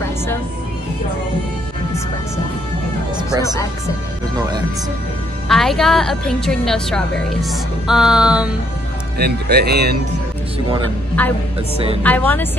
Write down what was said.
Espresso. Espresso. Espresso. There's no X in it. There's no X. I got a pink drink, no strawberries. And she wanted a sandwich. I want a